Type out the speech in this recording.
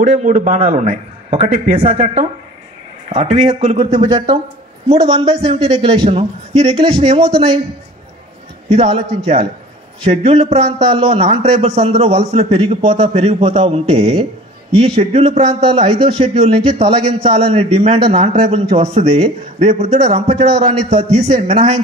మూడే మూడు బాణాలు ఉన్నాయి. ఒకటి పేసా చట్టం, అటవీ హక్కుల గుర్తింపు చట్టం, మూడు 1/70 రెగ్యులేషను. ఈ రెగ్యులేషన్ ఏమవుతున్నాయి? ఇది ఆలోచించాలి. షెడ్యూల్డ్ ప్రాంతాల్లో నాన్ ట్రైబల్స్ అందరూ వలసలు పెరిగిపోతా పెరిగిపోతూ ఉంటే ఈ షెడ్యూల్డ్ ప్రాంతాల్లో 5వ షెడ్యూల్ నుంచి తొలగించాలనే demand non tribal నుంచి వస్తుంది. రేపు ప్రొద్దున రంపచోడవరాన్ని తీసే మినహాయించి.